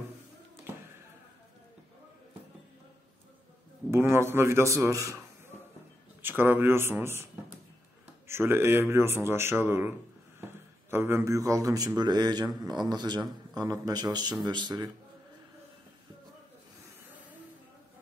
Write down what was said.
Bunun altında vidası var. Çıkarabiliyorsunuz. Şöyle eğebiliyorsunuz aşağı doğru. Tabii ben büyük aldığım için böyle eğeceğim, anlatacağım. Anlatmaya çalışacağım dersleri.